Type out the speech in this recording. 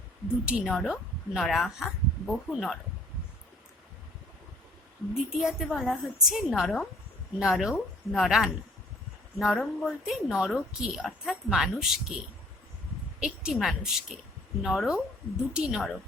দুটি নর, নরাহা বহু নর। দ্বিতীয়াতে বলা হচ্ছে নরম, নরৌ, নরান। নরম বলতে নরকে অর্থাৎ মানুষকে, একটি মানুষকে, নরৌ দুটি নরকে।